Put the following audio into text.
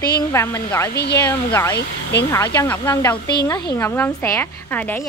Tiên và mình gọi video, gọi điện thoại cho Ngọc Ngân đầu tiên á, thì Ngọc Ngân sẽ để.